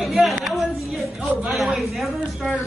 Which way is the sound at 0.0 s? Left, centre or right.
Centre.